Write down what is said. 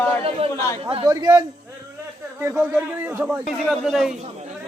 আর দরগেন তিরপল দরগেন সবাই।